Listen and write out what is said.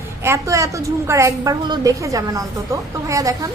এত এত ঝুমকার একবার হলেও দেখে যাবেন অন্তত। তো ভাইয়া দেখান।